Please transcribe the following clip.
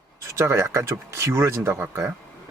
숫자가 약간 좀 기울어진다고 할까요?